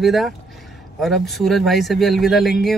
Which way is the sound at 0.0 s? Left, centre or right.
Centre.